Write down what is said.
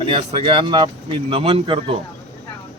आणि या सगळ्यांना मी नमन करतो.